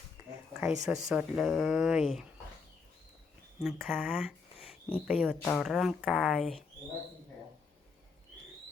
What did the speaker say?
ไข่สดๆเลย นะคะ มีประโยชน์ต่อร่างกาย